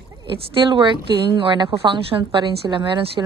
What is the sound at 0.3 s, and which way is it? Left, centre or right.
Speech, centre.